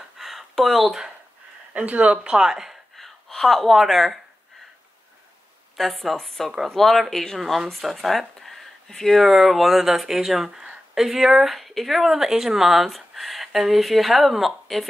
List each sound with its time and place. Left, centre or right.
0.2 s a sound: centre
1.7 s speech: right; by 3.1 s centre
3.3 s speech: centre
5.8 s speech: centre